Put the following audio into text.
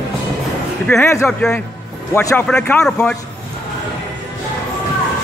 Keep your hands up, James. Watch out for that counter punch.